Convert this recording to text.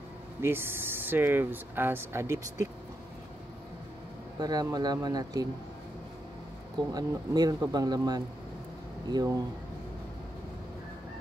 This serves as a dipstick para malaman natin kung ano, mayroon pa bang laman yung.